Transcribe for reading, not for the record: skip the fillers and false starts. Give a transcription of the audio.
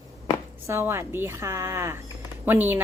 สวัสดีค่ะ วันนี้